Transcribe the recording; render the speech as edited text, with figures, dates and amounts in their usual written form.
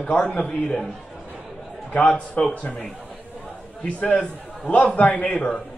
Garden of Eden, God spoke to me. He says, "Love thy neighbor.